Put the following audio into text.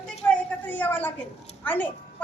प्रत्येक वेळा एकत्र यावं लागेल आणि.